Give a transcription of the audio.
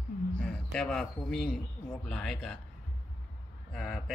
แต่ว่าผู้มีงบหลายก็ไป